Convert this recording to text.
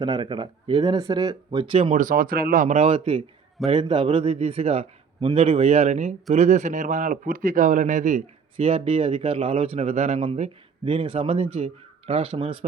ఇక్కడ. ఏదైనా సరే వచ్చే 3 సంవత్సరాల్లో అమరావతి మరింత అభివృద్ధి దిశగా ముందడుగు వేయాలని, తొలిదశ నిర్మాణాలు పూర్తి కావాలనేది సిఆర్డీఏ అధికారుల ఆలోచన విధానంగా ఉంది. దీనికి సంబంధించి రాష్ట్ర మున్సిపల్.